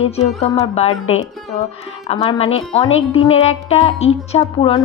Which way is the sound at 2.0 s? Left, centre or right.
Left.